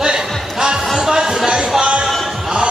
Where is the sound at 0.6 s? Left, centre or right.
Right.